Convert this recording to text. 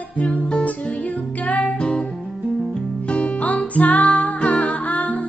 Through to you, girl, on time.